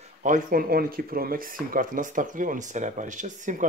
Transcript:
iPhone 12 Pro Max sim kartı nasıl takılıyor onu sizinle paylaşacağız. Sim kartı.